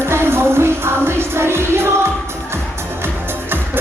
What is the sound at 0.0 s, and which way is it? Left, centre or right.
Music, right.